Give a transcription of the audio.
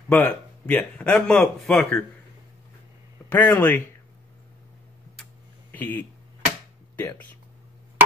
But, yeah, that motherfucker, apparently, he dips.